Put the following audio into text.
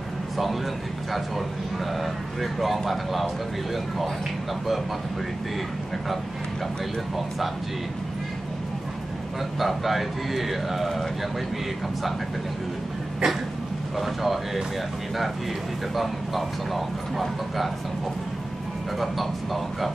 สองเรื่องที่ประชาชน เรียกร้องมาทางเราก็มีเรื่องของ number portability นะครับกับในเรื่องของ 3G เพราะฉะนั้นตราบใดที่ ยังไม่มีคำสั่งให้เป็นอย่างอื่นกสทช.เองเนี่ยมีหน้าที่ที่จะต้องตอบสนองกับความต้องการสังคม แล้วก็ตอบสนองกับ